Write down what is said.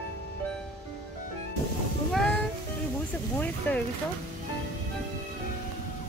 엄마, 우리 뭐 했어 여기서?